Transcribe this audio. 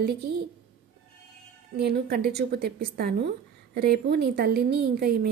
తల్లికి నేను కంటి చూపు తెప్పిస్తాను. రేపు నీ తల్లిని ఇంకా ఈ.